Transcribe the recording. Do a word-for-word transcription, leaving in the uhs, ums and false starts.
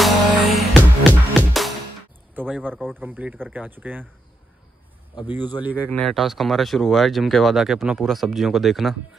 तो भाई workout complete करके आ चुके हैं। अभी यूजुअली का एक नया टास्क हमारा शुरू हुआ है, जिम के बाद आके अपना पूरा सब्जियों को देखना।